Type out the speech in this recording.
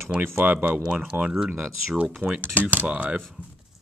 25 by 100, and that's 0.25.